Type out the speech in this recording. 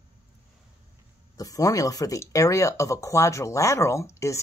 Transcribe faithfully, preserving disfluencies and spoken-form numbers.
The formula for the area of a quadrilateral is